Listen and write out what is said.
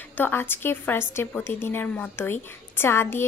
তো আজকে ফার্স্টে প্রতিদিনের মতোই চা দিয়ে।